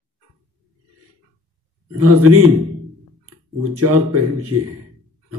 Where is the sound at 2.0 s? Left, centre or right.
Right.